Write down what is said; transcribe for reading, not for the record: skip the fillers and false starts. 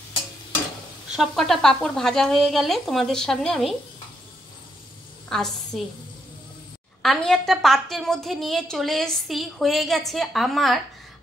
সবকটা পাঁপড় ভাজা হয়ে গেলে তোমাদের সামনে আমি আসছি। আমি একটা পাত্রের মধ্যে নিয়ে চলে এসেছি। হয়ে গেছে আমার।